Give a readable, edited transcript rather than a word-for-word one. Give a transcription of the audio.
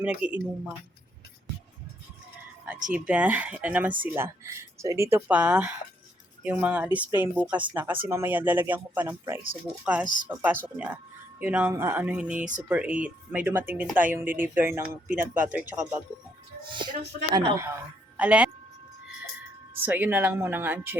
Nagiinuman. At chiba, yan naman sila. So, dito pa, yung mga display bukas na kasi mamaya lalagyan ko pa ng price. So, bukas, pagpasok niya, yun ang aanuhin ni Super 8. May dumating din tayong deliver ng peanut butter tsaka bago. Ano? Alin? So, yun na lang muna nga ang check.